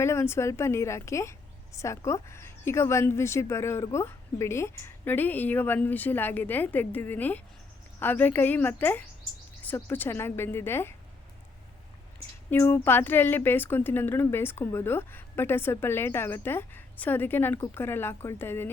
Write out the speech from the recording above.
ಆಮೇಲೆ ಒಂದು ಸ್ವಲ್ಪ ನೀರು ಹಾಕಿ ಸಾಕು. ಈಗ ಒಂದು ವಿಷಿಲ್ ಬರೋವರೆಗೂ ಬಿಡಿ. ನೋಡಿ, ಈಗ ಒಂದು ವಿಷಿಲ್ ಆಗಿದೆ, ತೆಗ್ದಿದ್ದೀನಿ. ಅವರೆಕಾಯಿ ಮತ್ತು ಸೊಪ್ಪು ಚೆನ್ನಾಗಿ ಬೆಂದಿದೆ. ನೀವು ಪಾತ್ರೆಯಲ್ಲಿ ಬೇಯಿಸ್ಕೊತೀನಿ ಅಂದ್ರೂ ಬೇಯಿಸ್ಕೊಬೋದು, ಬಟ್ ಅದು ಸ್ವಲ್ಪ ಲೇಟ್ ಆಗುತ್ತೆ. ಸೊ ಅದಕ್ಕೆ ನಾನು ಕುಕ್ಕರಲ್ಲಿ ಹಾಕ್ಕೊಳ್ತಾ ಇದ್ದೀನಿ.